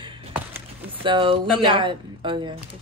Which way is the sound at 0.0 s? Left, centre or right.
Centre.